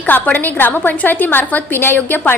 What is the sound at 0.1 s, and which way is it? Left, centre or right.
A woman's voice, left.